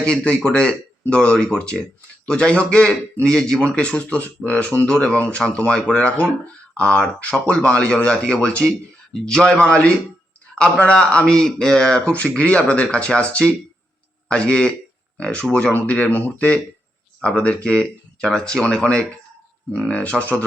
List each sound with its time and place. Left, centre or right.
0.0 s a man's voice: centre